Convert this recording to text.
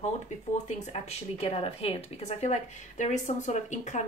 Hold before things actually get out of hand, because I feel like there is some sort of income.